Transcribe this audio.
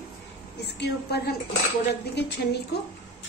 इसके ऊपर हम इसको रख देंगे छन्नी को।